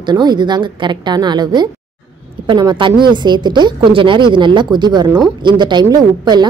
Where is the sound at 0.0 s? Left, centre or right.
Centre.